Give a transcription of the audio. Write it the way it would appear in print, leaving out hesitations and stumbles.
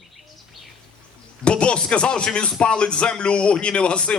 Бо Бог сказав, що він спалить землю у вогні невгасимому.